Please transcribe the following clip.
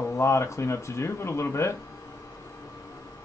A lot of cleanup to do, but a little bit.